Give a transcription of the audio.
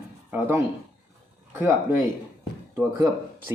เราต้องเคลือบด้วยตัวเคลือบส